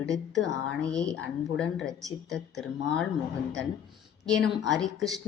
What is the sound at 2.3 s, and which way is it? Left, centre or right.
Speech, centre.